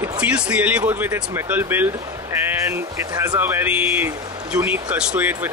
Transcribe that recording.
It feels really good with its metal build, and it has a very unique touch to it with